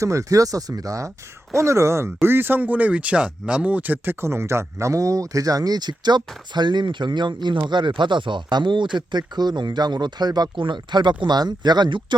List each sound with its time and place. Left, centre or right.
0.0 s speech: right
11.2 s speech: right